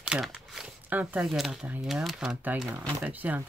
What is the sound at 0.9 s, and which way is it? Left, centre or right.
Speech, right.